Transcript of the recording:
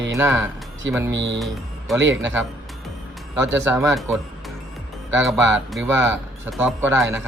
หน้าที่มันมีตัวเลขนะครับ เราจะสามารถกด กากบาทหรือว่า stop ก็ได้นะครั